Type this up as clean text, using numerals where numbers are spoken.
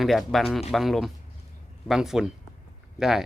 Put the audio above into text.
แดดบังลม บังฝุ่น ได้